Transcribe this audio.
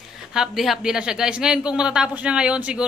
Half day, half day lang siya, guys. Ngayon, kung matatapos niya ngayon, siguro.